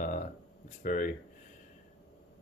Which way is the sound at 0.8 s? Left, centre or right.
Left.